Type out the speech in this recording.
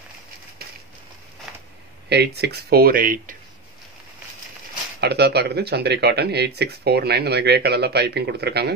8648. அடுத்ததாக பார்க்குறது சந்தேரி காட்டன் 8649. இந்த மாதிரி கிரே கலரில் பைப்பிங் கொடுத்துருக்காங்க.